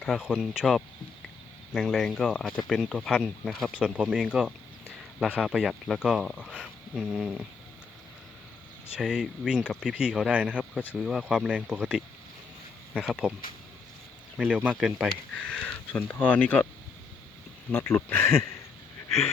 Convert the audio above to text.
ถ้าคนชอบ แรงๆก็อาจจะเป็นตัวพันนะครับ ส่วนผมเองก็ ราคาประหยัดแล้วก็ ใช้วิ่งกับพี่ๆเขาได้นะครับ ก็ถือว่าความแรงปกติ นะครับผม ไม่เร็วมากเกินไป ส่วนท่อนี่ก็ น็อตหลุด